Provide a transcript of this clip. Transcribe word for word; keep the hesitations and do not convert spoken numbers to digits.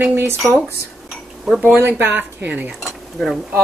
These folks, we're boiling bath canning it. We're gonna